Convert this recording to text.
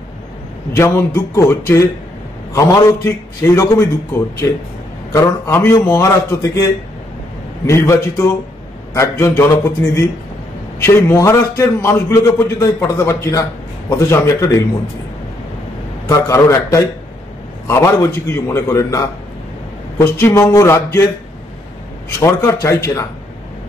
যেমন দুঃখ হচ্ছে, আমারও ঠিক সেই রকমই দুঃখ হচ্ছে, কারণ আমিও মহারাষ্ট্র থেকে নির্বাচিত একজন জনপ্রতিনিধি। সেই মহারাষ্ট্রের মানুষগুলোকে পর্যন্ত আমি পাঠাতে পারছি না, অথচ আমি একটা রেলমন্ত্রী। তার কারণ একটাই, আবার বলছি, কিছু মনে করেন না, পশ্চিমবঙ্গ রাজ্যের সরকার চাইছে না।